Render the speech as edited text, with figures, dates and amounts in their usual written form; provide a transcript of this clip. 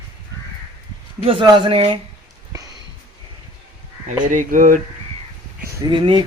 ఇదిగో Suhasini, very good. ఇది నీ.